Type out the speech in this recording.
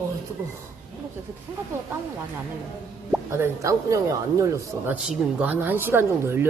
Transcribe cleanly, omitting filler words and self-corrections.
뜨거워. 그렇지. 생각보다 땀을 많이 안 흘려. 아, 나 땀구멍이 안 열렸어. 나 지금 이거 한 1시간 정도 열려.